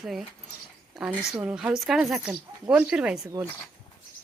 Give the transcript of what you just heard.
आणि सोनू हळूच काढा झाकण, गोल फिरवायचं गोल.